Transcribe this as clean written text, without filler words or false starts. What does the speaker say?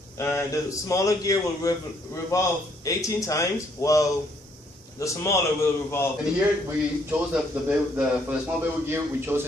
And the smaller gear will revolve 18 times, while the smaller will revolve. And here we chose for the small bevel gear, we chose.